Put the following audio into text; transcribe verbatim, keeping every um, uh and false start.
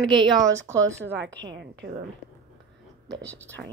To get y'all as close as I can to him. There's a tiny.